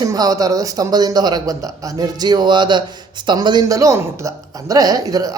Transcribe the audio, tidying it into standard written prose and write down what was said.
ನರಸಿಂಹಾವತಾರದ ಸ್ತಂಭದಿಂದ ಹೊರಗೆ ಬಂದ. ಆ ನಿರ್ಜೀವವಾದ ಸ್ತಂಭದಿಂದಲೂ ಅವನು ಹುಟ್ಟಿದ. ಅಂದರೆ ಇದರ.